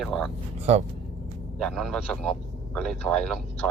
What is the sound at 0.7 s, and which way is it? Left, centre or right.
Speech, right.